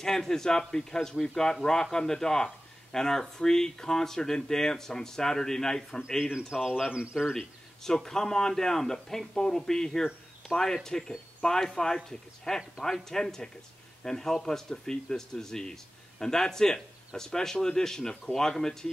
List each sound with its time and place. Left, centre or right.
0.0 s speech: centre
6.3 s speech: centre
7.3 s speech: centre